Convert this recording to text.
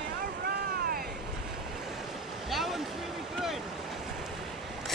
All right. That one's really good.